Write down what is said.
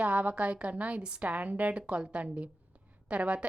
ఆవకాయ కన్నా ఇది స్టాండర్డ్ కొలత అండి. తర్వాత.